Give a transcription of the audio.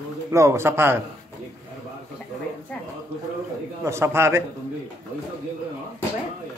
ल सफा, ल सफा बे।